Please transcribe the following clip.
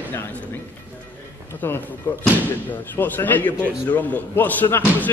Nice, I think. I don't know if I've got two hit dice. What's a hit? Oh, your buttons, the wrong button. What's an acquisition?